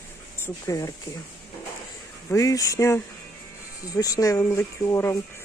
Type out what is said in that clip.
Цукерки. Вишня з вишневим ликером.